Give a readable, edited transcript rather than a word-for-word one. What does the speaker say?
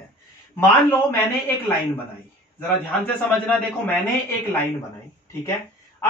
मान लो मैंने एक लाइन बनाई, जरा ध्यान से समझना, देखो मैंने एक लाइन बनाई, ठीक है। अब